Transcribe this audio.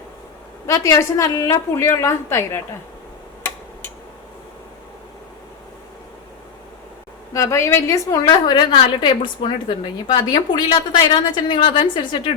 ഇത് അത്യാവശ്യം നല്ല പുളിയുള്ള തൈരാട്ടോ. അപ്പോൾ ഈ വലിയ സ്പൂണിൽ ഒരു 4 ടേബിൾ സ്പൂൺ എടുത്തിട്ടുണ്ട്. ഇനിയിപ്പോൾ അധികം പുളിയില്ലാത്ത തൈരാന്ന് വെച്ചിട്ടുണ്ടെങ്കിൽ നിങ്ങൾ അതനുസരിച്ചിട്ട്.